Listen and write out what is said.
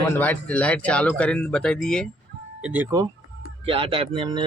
White light ચાલુ કરીને બતાવી દઈએ કે દેખો કે આ ટાઈપની અમને.